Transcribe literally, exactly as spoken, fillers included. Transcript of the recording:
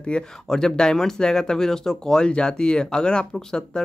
है, और जब डायमंड्स रहेगा तभी दोस्तों कॉल जाती है। अगर आप लोग सत्तर।